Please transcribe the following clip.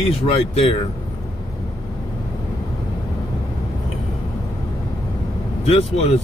He's right there. This one is